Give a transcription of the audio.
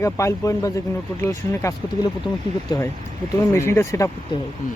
Pile point বা যে কোনো টোটাল স্টেশনে কাজ করতে গেলে প্রথমে কী করতে হয়? প্রথমে মেশিনটা সেট আপ করতে হয়।